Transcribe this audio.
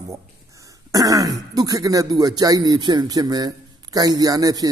ပေါ့။ သူခေတ်ကနေသူကကြိုင်းနေဖြစ်ဖြစ်မယ်၊ကင်စရာနဲ့ဖြစ်။